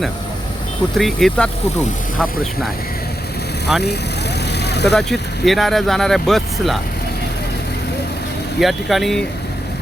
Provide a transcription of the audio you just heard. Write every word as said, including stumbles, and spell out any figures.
कुत्री येतात कुठून हा प्रश्न आहे आणि कदाचित येणाऱ्या जाणाऱ्या बसला या ठिकाणी.